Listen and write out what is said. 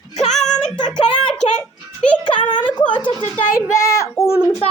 Karanlıkta kayarken bir karanlık ortasındayım ve oyunumuza.